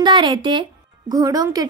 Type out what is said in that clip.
रहते। घोड़ों के।